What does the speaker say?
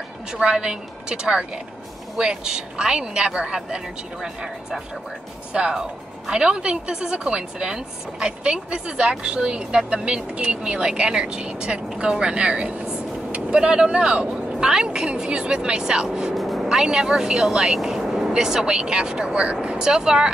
Driving to Target, which I never have the energy to run errands after work. So I don't think this is a coincidence. I think this is actually that the mint gave me like energy to go run errands. But I don't know. I'm confused with myself. I never feel like this awake after work. So far,